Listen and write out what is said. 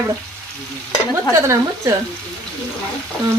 ಮುಚ್ಚದನ ಮುಚ್ಚ.